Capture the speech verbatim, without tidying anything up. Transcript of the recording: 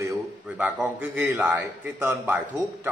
Rồi bà con cứ ghi lại cái tên bài thuốc.